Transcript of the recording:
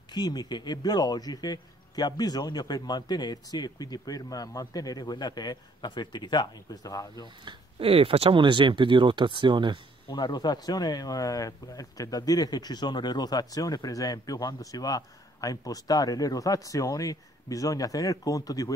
chimiche e biologiche che ha bisogno per mantenersi e quindi per mantenere quella che è la fertilità in questo caso. E facciamo un esempio di rotazione. Una rotazione, c'è da dire che ci sono le rotazioni, per esempio, quando si va a impostare le rotazioni bisogna tener conto di